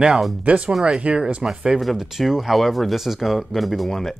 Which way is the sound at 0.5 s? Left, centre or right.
Right.